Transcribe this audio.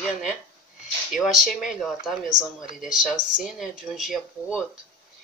Né? Eu achei melhor, tá, meus amores? Deixar assim, né? De um dia pro outro.